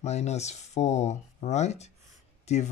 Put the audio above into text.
Minus 4, right?